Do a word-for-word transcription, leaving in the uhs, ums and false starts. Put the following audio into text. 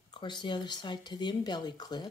Of course, the other side to the Embelli clip.